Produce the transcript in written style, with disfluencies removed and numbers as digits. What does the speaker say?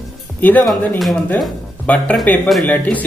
இதை வந்து நீங்கள் வந்து பட்டர் பேப்பர் இல்லாட்டி